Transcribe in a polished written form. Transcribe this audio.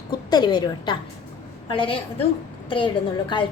കുത്തൽ വരും കേട്ടോ. വളരെ ഇതും ഇത്രയേ ഇടുന്നുള്ളൂ, 1/4.